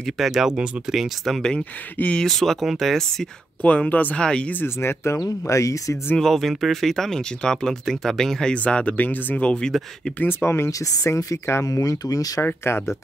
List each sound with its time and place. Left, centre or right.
0.0 s speech: centre
1.6 s speech: left
2.2 s speech: centre
3.6 s speech: left
4.2 s speech: centre
4.6 s speech: left
6.1 s speech: centre
8.6 s speech: left
9.4 s speech: left
9.7 s speech: centre
10.4 s speech: left
12.6 s speech: left